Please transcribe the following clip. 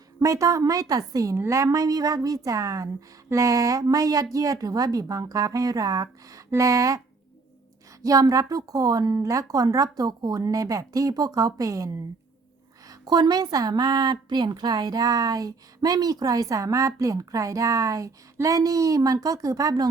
ไม่ตัดสินและไม่วิพากษ์วิจารณ์ และไม่ยัดเยียดหรือว่าบีบบังคับให้รัก และ ยอมรับทุกคนและคนรอบตัวคุณในแบบที่พวกเขาเป็น คุณไม่สามารถเปลี่ยนใครได้ ไม่มีใครสามารถเปลี่ยนใครได้ และนี่มันก็คือภาพลวง